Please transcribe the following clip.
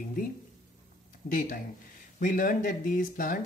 The daytime. We learned that these plants